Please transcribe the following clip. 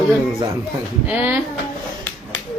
13,000 เออ